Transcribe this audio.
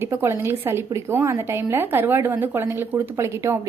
கண்டிப்பாக குழந்தைங்களுக்கு சளி பிடிக்கும். அந்த டைமில் கருவாடு வந்து குழந்தைங்களுக்கு கொடுத்து பழக்கிட்டோம்.